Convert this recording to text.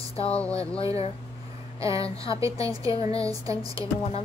Install it later. And happy Thanksgiving. It is Thanksgiving when I'm